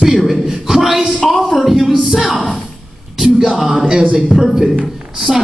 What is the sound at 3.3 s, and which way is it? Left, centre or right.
Speech, centre.